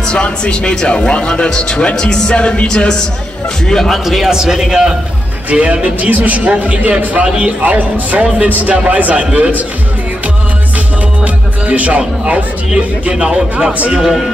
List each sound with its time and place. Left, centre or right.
0.0 s speech: centre
3.6 s a man's voice: centre
5.5 s speech: right
11.2 s music: right
13.1 s a man's voice: centre